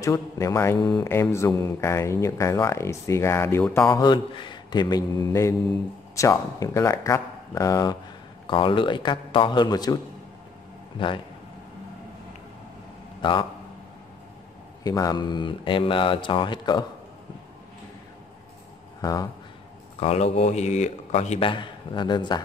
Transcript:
Chút. Nếu mà anh em dùng những cái loại xì gà điếu to hơn thì mình nên chọn những cái loại cắt có lưỡi cắt to hơn một chút. Đấy. Đó. Khi mà em cho hết cỡ. Đó. Có logo Cohiba, rất đơn giản.